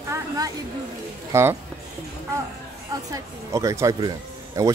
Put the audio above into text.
I'm not Yagubi. Huh? I'll type it in. Okay, type it in. And what's